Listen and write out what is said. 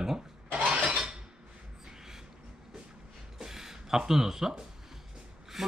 이거? 밥도 넣었어?